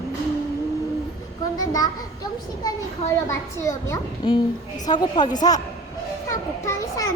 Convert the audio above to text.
그런데 나 좀 시간이 걸려 맞추려면. 4 곱하기 4. 4 곱하기 4.